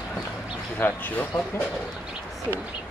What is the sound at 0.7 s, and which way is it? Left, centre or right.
Speech, left.